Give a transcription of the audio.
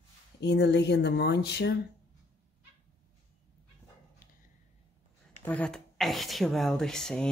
Ene ligt in de mandje. Dat gaat echt geweldig zijn.